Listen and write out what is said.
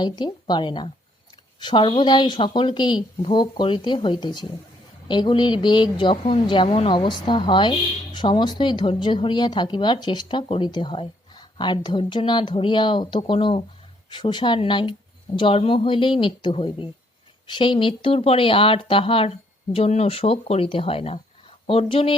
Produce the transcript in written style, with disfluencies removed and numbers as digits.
পারে না। সর্বদাই সকলকেই ভোগ করিতে হইতেছে। এগুলির বেগ যখন যেমন অবস্থা হয়, সমস্তই ধৈর্য ধরিয়া থাকিবার চেষ্টা করিতে হয়। আর ধৈর্য না ধরিয়াও তো কোনো সুসার নাই। জন্ম হইলেই মৃত্যু হইবে, সেই মৃত্যুর পরে আর তাহার জন্য শোক করিতে হয় না। অর্জুনের।